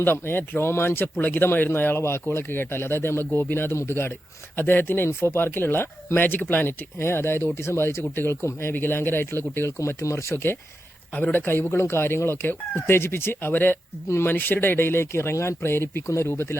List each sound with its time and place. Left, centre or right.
0.0 s speech: left
10.3 s speech: left